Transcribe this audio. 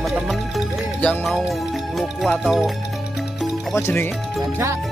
Teman-teman yang mau luku atau apa jenenge? Bajak.